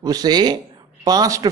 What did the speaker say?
उसे पास्ट।